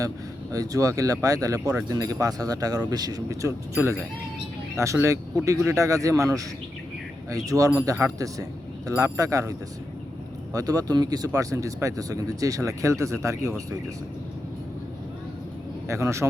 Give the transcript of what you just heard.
ওই জুয়া খেললে পায়, তাহলে পরের দিন নাকি 5,000 টাকারও বেশি চলে যায়। আসলে কোটি কোটি টাকা যে মানুষ এই জুয়ার মধ্যে হারতেছে, তো লাভটা কার হইতেছে? হয়তোবা তুমি কিছু পার্সেন্টেজ পাইতেছো, কিন্তু যে শালা খেলতেছে তার কি অবস্থা হইতেছে? এখনও।